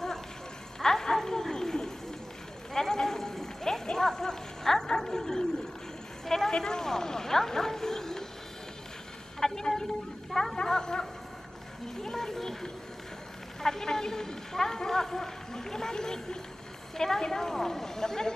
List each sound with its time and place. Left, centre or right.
0.7 s music: centre
1.1 s a sound: centre
6.5 s speech: left
9.4 s a sound: centre
10.5 s dog: left
12.0 s music: centre
13.6 s a woman's voice: centre